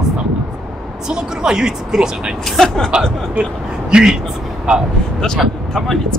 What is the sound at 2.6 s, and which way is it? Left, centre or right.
Speech, centre.